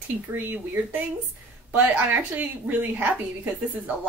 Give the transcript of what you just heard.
tinkery weird things. But I'm actually really happy because this is a